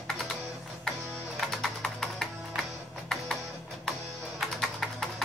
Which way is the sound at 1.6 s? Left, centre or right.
Centre.